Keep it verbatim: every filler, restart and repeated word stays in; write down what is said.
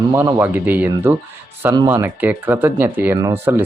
ಸನ್ಮಾನವಾಗಿದೆ ಎಂದು ಸನ್ಮಾನಕ್ಕೆ ಕೃತಜ್ಞತೆಯನ್ನು ಸಲ್ಲಿಸಿದರು.